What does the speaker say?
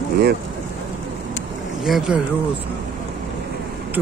Нет. Я даже вот.